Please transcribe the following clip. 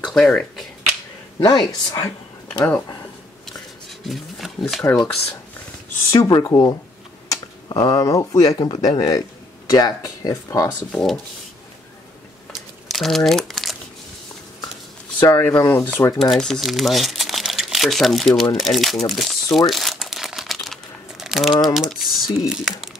Cleric. Nice! Oh. This card looks super cool. Hopefully I can put that in a deck if possible. Alright. Sorry if I'm a little disorganized. This is my first time doing anything of the sort. Let's see.